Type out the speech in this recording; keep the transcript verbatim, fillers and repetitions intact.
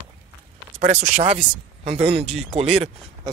Você parece o Chaves andando de coleira.